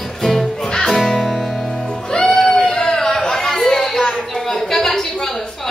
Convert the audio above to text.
Right. Go back to your brother, it's fine.